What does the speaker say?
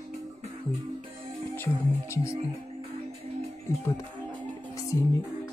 Вы черный чистый и под всеми.